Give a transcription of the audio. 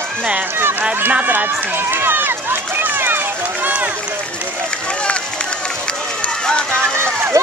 No, not that I've seen.